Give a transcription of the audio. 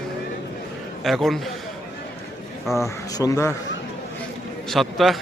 এখন সন্ধ্যা 7টা।